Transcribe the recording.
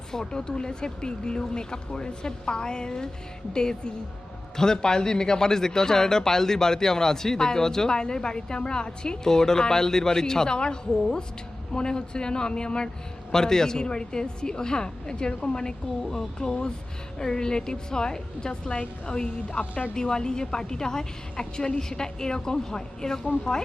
Photo তুলেছে পিগলু, makeup করেছে Payel, daisy. তাহলে পায়েলদি মেকআপ আর্টিস্ট দেখতে পাচ্ছ, আর এটা পায়েলদির বাড়িতে আমরা আছি, দেখতে পাচ্ছ। পায়েলের বাড়িতে আমরা আছি। তো ওটা হলো পায়েলদির বাড়ির ছাদ। আমার হোস্ট, মনে হচ্ছে যেন আমি আমার বাড়িতেই আছো। দিদির বাড়িতে এসেছি। হ্যাঁ, যেরকম মানে ক্লোজ রিলেটিভস হয়, জাস্ট লাইক ওই আফটার দিওয়ালি যে পার্টিটা হয়, অ্যাকচুয়ালি সেটা এরকম হয়, এরকম হয়।